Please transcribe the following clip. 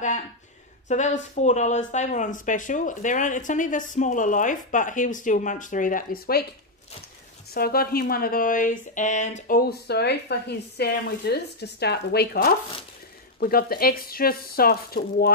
That. So that was $4. They were on special. It's only the smaller loaf, but he will still munch through that this week. So I got him one of those, and also for his sandwiches to start the week off, we got the extra soft white.